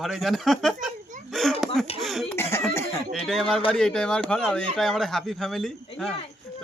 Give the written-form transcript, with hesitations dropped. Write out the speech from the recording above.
ঘরে জানো, এটাই আমার বাড়ি, এটাই আমার ঘর, আর এটাই আমার হ্যাপি ফ্যামিলি। হ্যাঁ।